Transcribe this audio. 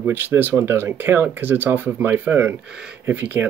Which this one doesn't count because it's off of my phone, if you can't